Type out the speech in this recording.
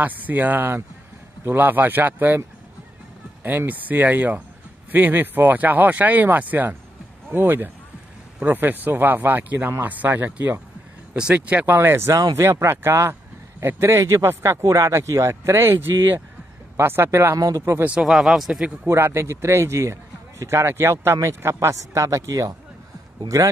Marciano, do Lava Jato MC aí, ó. Firme e forte. Arrocha aí, Marciano. Cuida. Professor Vavá aqui na massagem aqui, ó. Eu sei que é com a lesão, venha pra cá. É 3 dias pra ficar curado aqui, ó. É 3 dias. Passar pelas mãos do professor Vavá, você fica curado dentro de 3 dias. Esse cara aqui é altamente capacitado aqui, ó. O grande